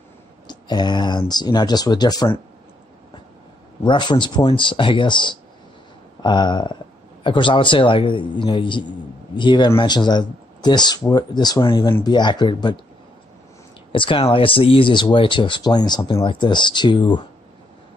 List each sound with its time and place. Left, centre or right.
0.5 s speech: centre
3.8 s speech: centre
13.9 s speech: left